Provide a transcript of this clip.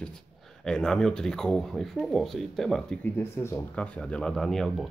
E, n-am eu tricou, e frumos, e tematic, e de sezon, cafea de la Daniel Bot.